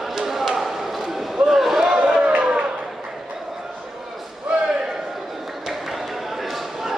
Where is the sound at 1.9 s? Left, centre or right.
Right.